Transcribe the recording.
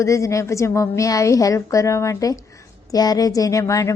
જ નહીં. પછી મમ્મી આવી હેલ્પ કરવા માટે, ત્યારે જઈને માંડ.